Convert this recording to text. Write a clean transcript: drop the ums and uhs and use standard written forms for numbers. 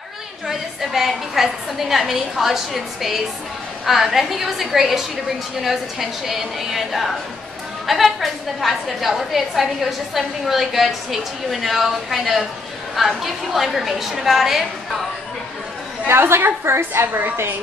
I really enjoy this event because it's something that many college students face, and I think it was a great issue to bring to UNO's attention, and I've had friends in the past that have dealt with it, so I think it was just something really good to take to UNO and kind of give people information about it. That was like our first ever thing.